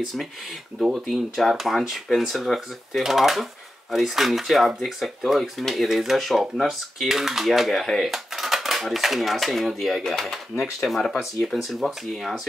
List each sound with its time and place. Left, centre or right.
1.1 s speech: centre